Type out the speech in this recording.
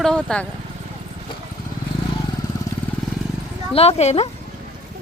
होता का? लॉक आहे ना?